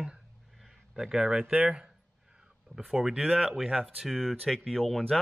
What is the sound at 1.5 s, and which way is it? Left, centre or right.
Speech, right.